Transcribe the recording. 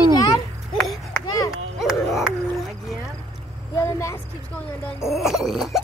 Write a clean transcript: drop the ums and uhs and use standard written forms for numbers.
Dad? Dad. Again? Yeah, the mask keeps going undone.